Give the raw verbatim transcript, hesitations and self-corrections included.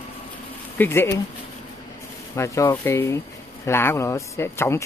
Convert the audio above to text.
Kích rễ và cho cái lá của nó sẽ chóng.